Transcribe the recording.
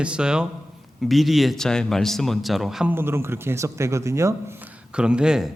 했어요? 미리의 자의 말씀 원자로 한문으로는 그렇게 해석되거든요. 그런데